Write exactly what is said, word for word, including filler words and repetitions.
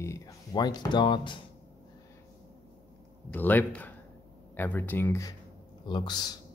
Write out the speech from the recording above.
White dot, the lip, everything looks.